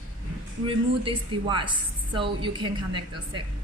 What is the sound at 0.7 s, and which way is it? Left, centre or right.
A woman's voice, centre.